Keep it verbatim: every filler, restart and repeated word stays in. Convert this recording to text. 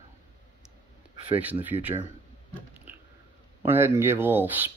fix in the future. Went ahead and gave a little